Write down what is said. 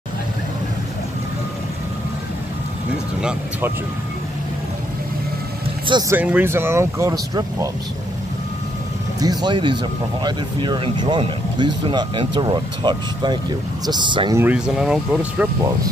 Please do not touch it. It's the same reason I don't go to strip clubs. These ladies are provided for your enjoyment. Please do not enter or touch. Thank you. It's the same reason I don't go to strip clubs.